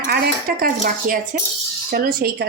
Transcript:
আর একটা কাজ বাকি আছে, চলো সেই কাজ।